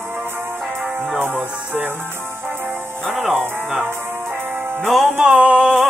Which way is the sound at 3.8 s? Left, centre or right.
Right.